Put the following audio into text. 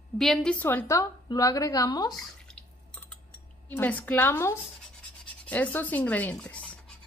Bien disuelto, lo agregamos y mezclamos estos ingredientes.